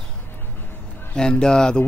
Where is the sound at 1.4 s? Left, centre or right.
Centre.